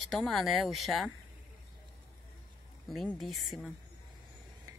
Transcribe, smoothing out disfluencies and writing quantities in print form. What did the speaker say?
Tomar, né, o chá. Lindíssima.